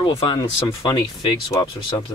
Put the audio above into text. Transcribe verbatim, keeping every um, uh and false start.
We'll find some funny fig swaps or something.